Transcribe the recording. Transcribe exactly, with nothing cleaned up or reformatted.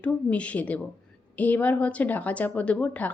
একটু মিশিয়ে দেব। এইবার হচ্ছে ঢাকা চাপা দেবো। ঢাকা।